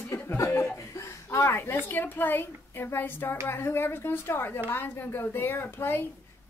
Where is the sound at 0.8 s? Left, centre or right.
Left.